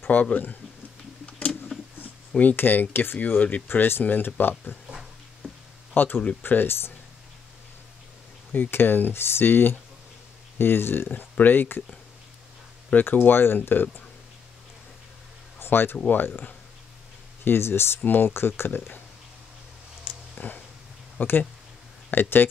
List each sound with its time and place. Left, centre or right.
0.1 s speech: left
1.2 s a sound: left
2.5 s speech: left
3.6 s speech: left
4.0 s speech: left
4.8 s dog: centre
5.9 s speech: left
8.6 s speech: left
12.9 s speech: left
15.6 s speech: left
17.5 s speech: left
18.0 s speech: left
20.1 s a sound: left
21.2 s speech: left